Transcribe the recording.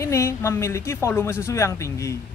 Ini memiliki volume susu yang tinggi.